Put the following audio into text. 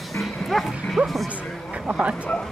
Oh, God.